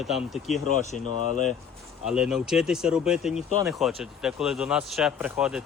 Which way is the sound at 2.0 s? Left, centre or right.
Centre.